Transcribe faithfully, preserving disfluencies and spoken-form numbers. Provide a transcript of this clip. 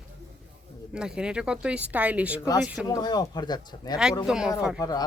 দেখেন এটা কত স্টাইলিশ, খুবই সুন্দর। মনে হয় অফার যাচ্ছে না, এরপরে মনে হয় একদম offer। Offer.